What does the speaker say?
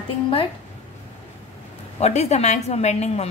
Nothing but what is the maximum bending moment?